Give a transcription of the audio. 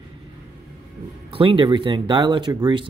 Cleaned everything, dielectric greased